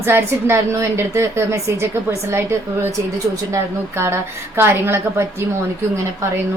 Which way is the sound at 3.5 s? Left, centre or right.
Right.